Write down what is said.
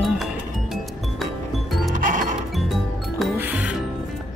Off.